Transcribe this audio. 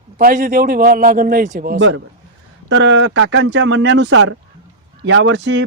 पाहिजे तेवढी लागण नाहीच आहे बा. बरं बरं तर काकांच्या म्हणण्यानुसार यावर्षी.